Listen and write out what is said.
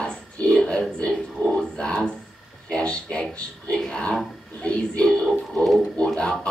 Tiere sind Rosas, Versteckspringer, Riseloko oder.